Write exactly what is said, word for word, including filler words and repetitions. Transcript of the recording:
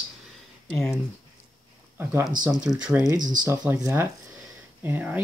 And I've gotten some through trades and stuff like that. And I